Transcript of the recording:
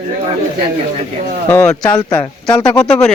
ও চালতা, চালতা কত করে?